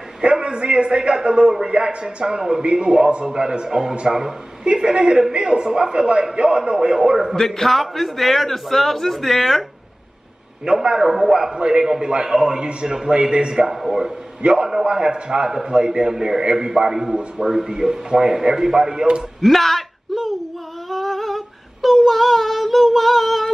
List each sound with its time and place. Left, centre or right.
0.2 s a man's voice: right
7.3 s a man's voice: centre
10.6 s a man's voice: right
11.1 s a man's voice: centre
19.4 s speech: centre
20.9 s female singing: centre